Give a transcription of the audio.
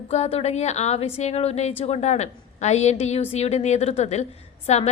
തുടങ്ങിയ ആവശ്യങ്ങൾ ഉന്നയിച്ചുകൊണ്ടാണ് INTUCയുടെ നേതൃത്വത്തിൽ സമരം.